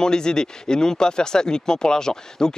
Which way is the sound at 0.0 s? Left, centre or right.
Left.